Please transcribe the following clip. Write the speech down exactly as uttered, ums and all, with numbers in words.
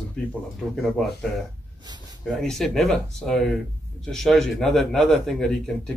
People. I'm talking about, uh, you know, and he said never. So it just shows you another another thing that he can tick.